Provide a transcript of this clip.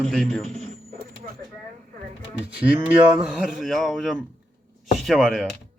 Değmiyor. İçim yanar ya hocam. Şike var ya.